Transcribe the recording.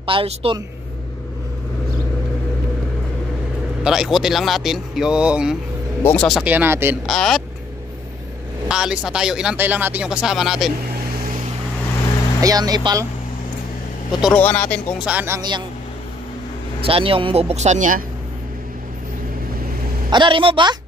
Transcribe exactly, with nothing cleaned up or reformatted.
Firestone. Tara, ikutin lang natin yung buong sasakyan natin at alis na tayo. Inantay lang natin yung kasama natin. Ayan, Ipal. Tuturuan natin kung saan ang iyang saan yung bubuksan niya. Ada remove ba?